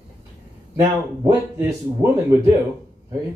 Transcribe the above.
Now, what this woman would do, right?